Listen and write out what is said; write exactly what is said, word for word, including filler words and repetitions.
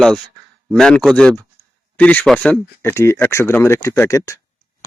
Plus mancozeb তিরিশ percent, এটি একশো গ্রামের একটি প্যাকেট।